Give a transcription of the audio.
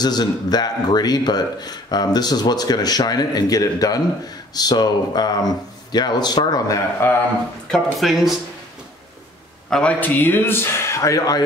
Isn't that gritty, but this is what's going to shine it and get it done. So yeah, let's start on that. A couple things I like to use. I